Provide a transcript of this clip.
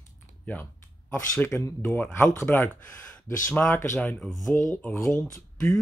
Ja, afschrikken door houtgebruik. De smaken zijn vol, rond, puur.